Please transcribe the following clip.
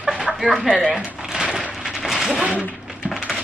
You're kidding.